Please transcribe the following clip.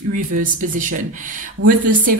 reverse position. With the